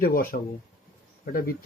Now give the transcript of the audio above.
বসাবো। একটা বৃত্ত।